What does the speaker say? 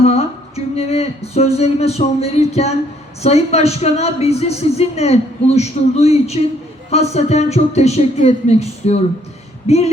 Daha cümlemi, sözlerime son verirken Sayın Başkan'a bizi sizinle buluşturduğu için hassaten çok teşekkür etmek istiyorum.